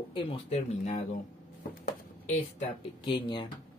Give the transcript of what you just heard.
Hemos terminado esta pequeña.